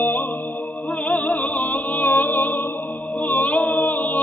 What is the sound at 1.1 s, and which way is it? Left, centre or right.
Music, left.